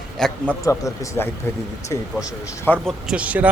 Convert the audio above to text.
একমাত্র আপনাদের কাছে জাহিদ ভাই দিয়ে দিচ্ছে এই বছরের সর্বোচ্চ সেরা।